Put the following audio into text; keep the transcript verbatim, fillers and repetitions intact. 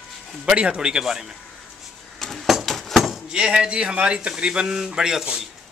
बड़ी हथौड़ी के बारे में। ये है जी हमारी तकरीबन बड़ी हथौड़ी।